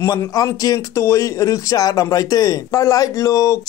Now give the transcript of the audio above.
មិនអន់ជាងខ្ទួយឬខ្យាដំរីទេ។ ដោយឡែកលោក